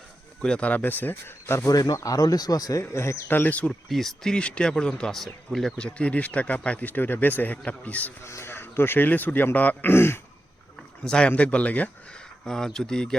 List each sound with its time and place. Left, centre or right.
0.4 s a man's voice: centre; by 1.7 s left
1.7 s speech: left
2.9 s speech: left
3.2 s a man's voice: left
3.7 s speech: centre
5.7 s a man's voice: centre
8.2 s speech: left
11.0 s a man's voice: centre
12.5 s speech: centre